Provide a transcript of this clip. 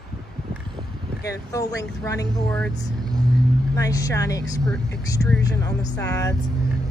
Again, full length running boards, nice shiny extrusion on the sides.